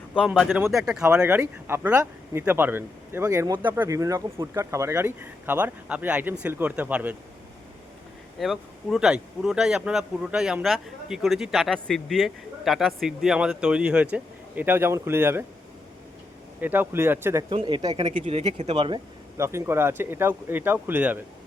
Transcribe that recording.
কম বাজেটের মধ্যে একটা খাবারের গাড়ি আপনারা নিতে পারবেন এবং এর মধ্যে আপনারা বিভিন্ন রকম ফুড কার্ট, খাবারের গাড়ি, খাবার আপনি আইটেম সেল করতে পারবেন। এবং পুরোটাই আমরা কি করেছি, টাটা সিট দিয়ে আমাদের তৈরি হয়েছে। এটাও যেমন খুলে যাবে, এটাও খুলে যাচ্ছে, দেখুন। এটা এখানে কিছু রেখে খেতে পারবে, লকিং করা আছে। এটাও খুলে যাবে।